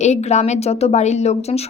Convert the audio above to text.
এই গ্রামের যত বাড়ির লোকজন।